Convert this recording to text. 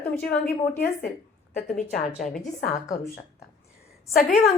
तुमची वांगी मोठी असेल तर तुम्ही 4च्या ऐवजी 6 करू शकता. सगळी वांगी.